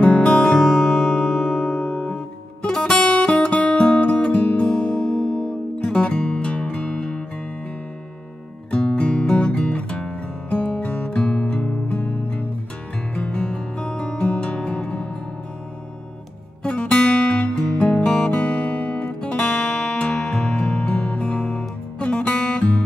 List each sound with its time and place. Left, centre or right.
0.0 s music: left
3.0 s music: left
8.6 s music: left
16.6 s music: centre
18.4 s music: left